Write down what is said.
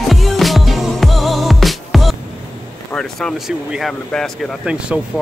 All right, it's time to see what we have in the basket. I think so far